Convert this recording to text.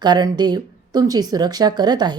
कारण देव तुमची सुरक्षा करत आहे.